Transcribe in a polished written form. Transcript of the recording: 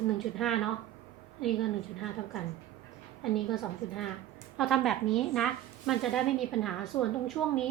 1.5 เนาะอันนี้ก็ 1.5 เท่ากัน อันนี้ก็ 2.5 เราทำแบบนี้นะ มันจะได้ไม่มีปัญหาส่วนตรงช่วงนี้